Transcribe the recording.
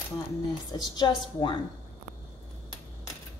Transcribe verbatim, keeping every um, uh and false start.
Flatten this. It's just warm.